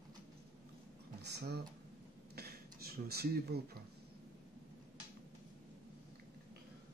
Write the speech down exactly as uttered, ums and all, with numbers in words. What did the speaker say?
Comme ça. Celui-là aussi, il va ou pas?